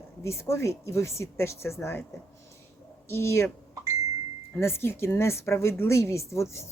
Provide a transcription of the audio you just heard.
Військові, і ви всі теж це знаєте. І наскільки несправедливість от.